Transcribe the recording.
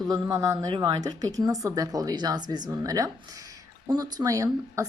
Kullanım alanları vardır. Peki nasıl depolayacağız biz bunları? Unutmayın.